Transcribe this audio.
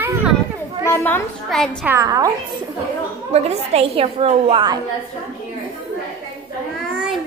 My mom's friend's house. We're gonna stay here for a while.